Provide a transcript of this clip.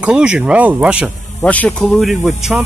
Collusion, well, Russia. Russia colluded with Trump.